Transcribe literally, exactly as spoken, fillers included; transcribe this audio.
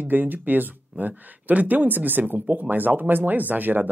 Ganho de peso, né? Então ele tem um índice glicêmico um pouco mais alto, mas não é exageradamente.